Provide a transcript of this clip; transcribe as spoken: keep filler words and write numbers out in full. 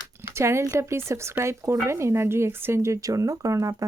চ্যানেলটা please subscribe করবেন energy এক্সচেঞ্জের জন্য, কারণ আপনার।